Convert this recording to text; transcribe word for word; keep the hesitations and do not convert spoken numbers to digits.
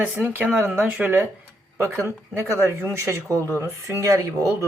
Kenarından şöyle bakın ne kadar yumuşacık olduğunu, sünger gibi olduğunu.